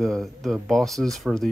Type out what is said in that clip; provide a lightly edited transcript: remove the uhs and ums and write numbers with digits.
The bosses for the